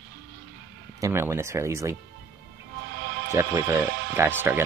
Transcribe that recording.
I'm gonna win this fairly easily. Just have to wait for the guys to start getting.